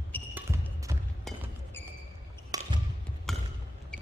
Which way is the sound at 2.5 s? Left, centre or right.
Centre.